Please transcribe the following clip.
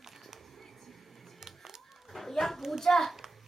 그냥 보자.